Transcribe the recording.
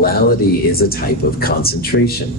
Molality is a type of concentration.